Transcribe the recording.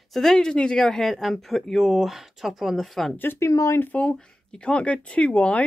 So then you just need to go ahead and put your topper on the front. Just be mindful, you can't go too wide.